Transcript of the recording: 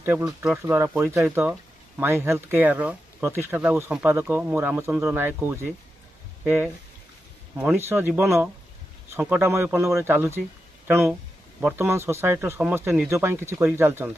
Charitable trust ଦ୍ୱାରା ପରିଚାଳିତ ମାଇ health କେୟାରର ପ୍ରତିଷ୍ଠାତା ଓ ସମ୍ପାଦକ ମୁଁ ରାମଚନ୍ଦ୍ର ନାୟକ କହୁଛି। ଏ ମଣିଷ ଜୀବନ ସଙ୍କଟମୟ ପନ୍ନରେ ଚାଲୁଛି, ତେଣୁ ବର୍ତ୍ତମାନ ସୋସାଇଟିର ସମସ୍ତେ ନିଜ ପାଇଁ କିଛି କରିକି ଚାଲିଛନ୍ତି।